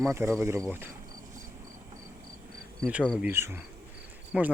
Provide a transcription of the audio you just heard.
Мати робить роботу. Нічого більшого. Можна.